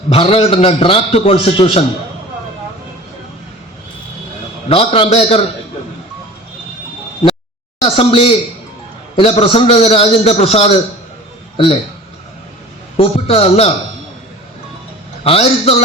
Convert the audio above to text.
ഭരണഘടന, draft constitution, doctor Ambedkar അസംബ്ലിയിലെ president Rajendra Prasad അല്ലേ ഒപ്പിട്ടത് അന്നാണ്.